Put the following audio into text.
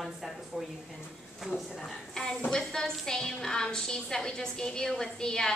One step before you can move to the next. And with those same sheets that we just gave you with the